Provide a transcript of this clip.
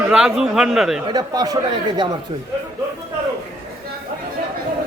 রাজু ভান্ডারে। এটা 500 টাকা কেজি আমার চই।